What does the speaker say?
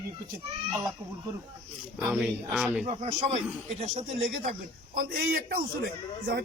করছেন, আল্লাহ কবুল করুক। আমিন, আমিন। আপনারা সবাই এটার সাথে লেগে থাকবেন। অন্তত এই একটা উসুলে যে আমি।